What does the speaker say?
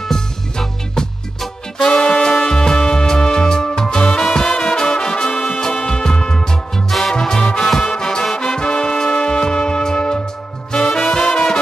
(no speech)